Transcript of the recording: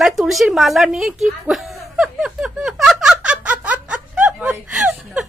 তুলসীর মালা নিয়ে কি। হরে কৃষ্ণ।